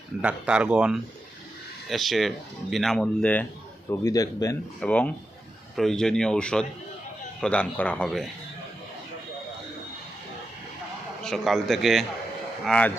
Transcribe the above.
ডাক্তারগণ এসে বিনামূল্যে রোগী দেখবেন এবং প্রয়োজনীয় ঔষধ প্রদান করা হবে। সকাল থেকে আজ।